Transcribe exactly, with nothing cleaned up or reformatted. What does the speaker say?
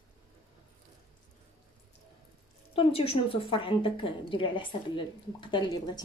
الطون انت شنو متوفر عندك ديري على حساب المقدار اللي بغيتي.